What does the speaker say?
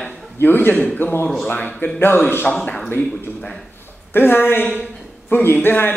Giữ gìn cái moral life, cái đời sống đạo lý của chúng ta. Thứ hai, phương diện thứ hai.